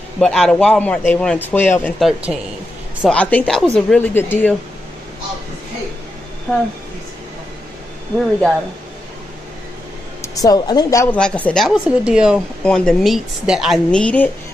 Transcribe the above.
But out of Walmart, they run 12 and 13. So I think that was a really good deal. Huh? Riri got them. So I think that was, like I said, that was a good deal on the meats that I needed.